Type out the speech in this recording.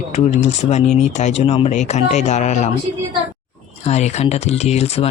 একটু রিলস বানিয়ে নিই, তাই জন্য আমরা এখানটায় দাঁড়ালাম। আর এখানটাতে রিলস।